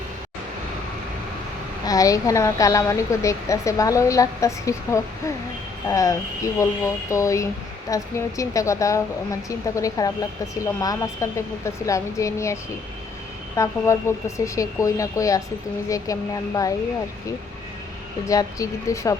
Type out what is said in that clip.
আর এখানে আমার কালামানিকও দেখতেছে, ভালোই লাগতাছিল, কি বলবো। তো ওই তাসনিমের চিন্তা কথা মানে চিন্তা করে খারাপ লাগতেছিল। মা মাঝখানতে বলতেছিল আমি যেয়ে নিয়ে আসি, তারপর আবার বলতেছে সে কই না কই আছে, তুমি যে কেমনে আনবা, এই আর কি। তো যাত্রী কিন্তু সব।